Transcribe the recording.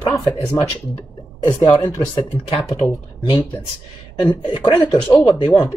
Profit as much as they are interested in capital maintenance. And creditors, all what they want.